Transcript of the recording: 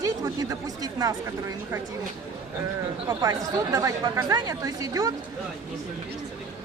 Вот не допустить нас, которые мы хотим попасть в суд, давать показания, то есть идет.